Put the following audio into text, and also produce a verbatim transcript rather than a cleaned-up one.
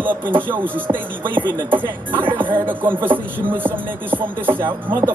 Up in Josie, steady waving the tech. I done heard a conversation with some niggas from the south. Mother.